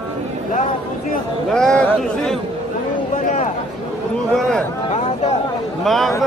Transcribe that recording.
La tuzigh. La tuzigh. Qulubana. Qulubana. Ba'da. Ba'da.